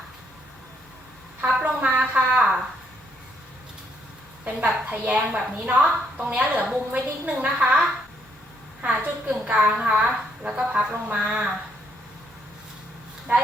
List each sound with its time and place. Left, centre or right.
1.6 s a woman's voice: right
4.4 s a woman's voice: right
6.6 s a woman's voice: centre
6.9 s a woman's voice: right
8.8 s a woman's voice: right
13.3 s speech: right